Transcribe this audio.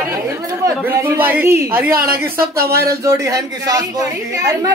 बिल्कुल भाई, हरियाणा की सबसे वायरल जोड़ी है इनकी सास बहू की।